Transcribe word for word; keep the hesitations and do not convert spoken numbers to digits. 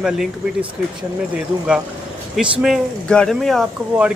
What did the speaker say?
मैं लिंक भी डिस्क्रिप्शन में दे दूंगा। इसमें घर में आपको वो।